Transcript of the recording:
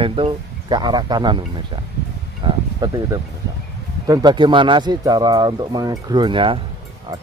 Itu ke arah kanan pemirsa. Nah, seperti itu pemirsa. Dan bagaimana sih cara untuk mengagronya?